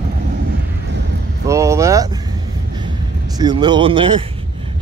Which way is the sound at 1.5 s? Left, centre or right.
Centre.